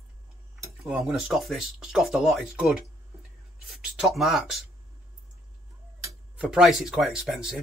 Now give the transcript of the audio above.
Well, I'm going to scoff this. Scoffed a lot. It's good. It's top marks. For price, it's quite expensive.